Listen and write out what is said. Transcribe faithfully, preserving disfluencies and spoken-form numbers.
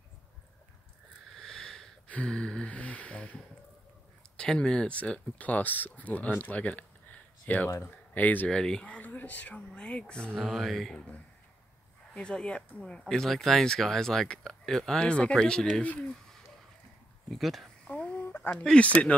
Hmm. Ten minutes plus, like an. Yep, See you later. He's ready. Oh, look at his strong legs. I know. He's like, yep. I'm He's like, thanks, guys. Like, I am He's like, I don't wanna appreciative. leave you. You good? Oh, I need He's sitting on.